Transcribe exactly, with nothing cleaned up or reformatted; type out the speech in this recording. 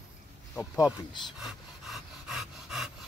of puppies.